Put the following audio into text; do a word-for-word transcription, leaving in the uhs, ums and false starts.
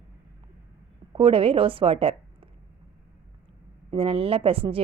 கூடவே rose water. இது நல்லா பிசைஞ்சு.